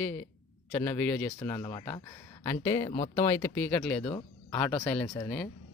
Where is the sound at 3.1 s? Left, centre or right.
Centre.